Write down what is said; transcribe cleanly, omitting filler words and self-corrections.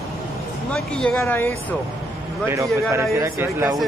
No hay que llegar a eso. No hay que Pero pues pareciera llegar a eso, que es la